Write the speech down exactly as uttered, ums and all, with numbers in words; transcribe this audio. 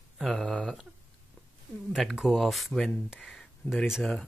uh, that go off when there is a